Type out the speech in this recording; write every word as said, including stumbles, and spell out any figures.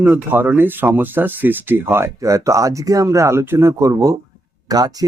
ধরনের সমস্যার সৃষ্টি হয়। তো আজকে আমরা আলোচনা করব গাছে।